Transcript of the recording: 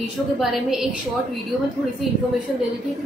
मीशो के बारे में एक शॉर्ट वीडियो में थोड़ी सी इन्फॉर्मेशन दे देती हूँ।